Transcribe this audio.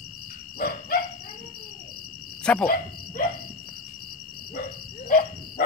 Sapo.